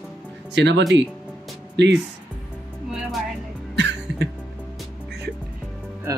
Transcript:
Senapati, please. मला बाहेर जायचं.